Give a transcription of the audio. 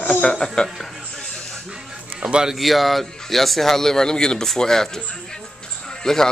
I'm about to get y'all see how I look right. Let me get it before after. Look how